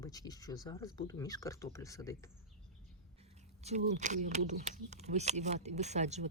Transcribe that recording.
Бачки, що зараз буду між картоплю садити. Цю лунку я буду висівати, висаджувати.